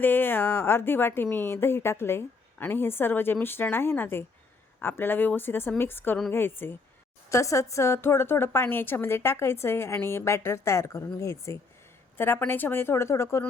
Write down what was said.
ते अर्धी वाटी मी दही टाकले आणि हे सर्व जे मिश्रण आहे ना ते आपल्याला व्यवस्थित असं मिक्स करून घ्यायचं आहे. तसंच थोडं थोडं पाणी याच्यामध्ये टाकायचं आहे आणि बॅटर तयार करून घ्यायचं आहे. तर आपण याच्यामध्ये थोडं थोडं करून.